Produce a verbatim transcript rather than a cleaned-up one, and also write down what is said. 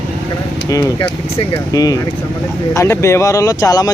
ఇక్కడ ఉమ్. ఇంకా ఫిక్సింగ్ ఉమ్. దానికి సంబంధించి. అంటే భీమవరంలో చాలా మంది.